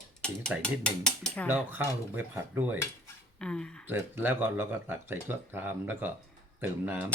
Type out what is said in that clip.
ขิงใส่นิดหนึ่ง ค่ะ แล้วเอาข้าวลงไปผัดด้วย อ่า เสร็จแล้วก็เราก็ตักใส่ถ้วยชามแล้วก็เติมน้ำ